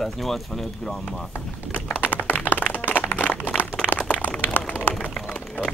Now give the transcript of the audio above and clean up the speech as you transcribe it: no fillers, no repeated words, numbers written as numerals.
185 grammal.